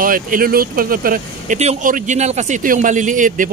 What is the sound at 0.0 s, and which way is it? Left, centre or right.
Speech, right.